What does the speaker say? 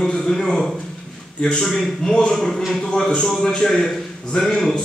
До нього, якщо він може прокоментувати, що означає заміну.